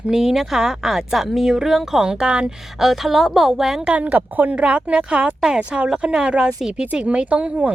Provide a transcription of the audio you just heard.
นี้นะคะ อาจจะมีเรื่องของการทะเลาะเบาะแว้งกันกับคนรักนะคะ แต่ชาวลัคนาราศีพิจิกไม่ต้องห่วง